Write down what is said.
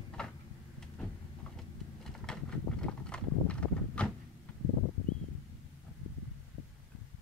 (no speech)